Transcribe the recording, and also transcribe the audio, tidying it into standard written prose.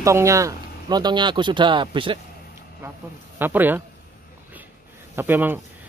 Lontongnya aku sudah habis, Rek. Lapar. Lapar ya. Tapi emang.